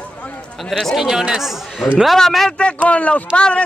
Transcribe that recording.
Andrés Quiñones. Nuevamente con los padres.